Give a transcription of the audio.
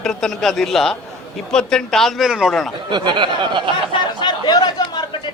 ತನಕ ಅದಿಲ್ಲ. 28 ಆದಮೇಲೆ ನೋಡೋಣ. ದೇವರಾಜ ಮಾರುಕಟ್ಟೆ.